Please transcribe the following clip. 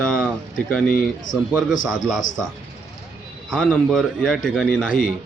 ठिकाणी संपर्क साधला असता हा नंबर या ठिकाणी नाही.